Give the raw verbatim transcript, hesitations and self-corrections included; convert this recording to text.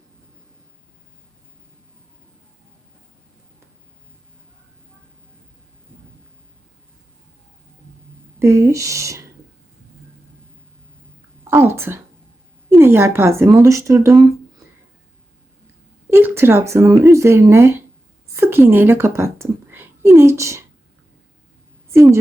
beş, altı. Yine yelpazemi oluşturdum. İlk trabzanımın üzerine sık iğne ile kapattım. Yine hiç zincir